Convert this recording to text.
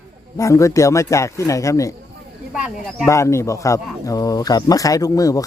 ร้านก๋วยเตี๋ยวมาจากที่ไหนครับนี่ ที่บ้านนี่แหละจ้ะ บ้านนี่บอกครับโอ้ครับ มาขายทุกมื้อบ่